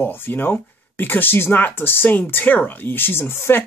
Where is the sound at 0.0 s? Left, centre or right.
Left.